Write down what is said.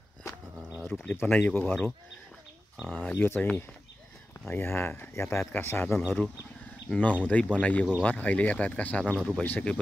रूपले बनाइएको घर हो। यो चाहिँ यहाँ यातायातका साधनहरू नहुँदै बनाइएको घर। अहिले यातायातका साधनहरू भइसकेपछि।